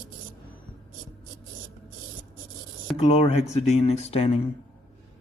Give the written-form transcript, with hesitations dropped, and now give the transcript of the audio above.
Chlorhexidine staining.